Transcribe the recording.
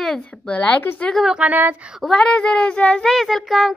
تحطوا لايك واشتركوا في القناة وفعلوا زر الجرس ليصلكم.